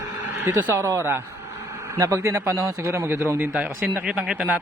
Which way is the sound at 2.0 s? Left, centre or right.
Right.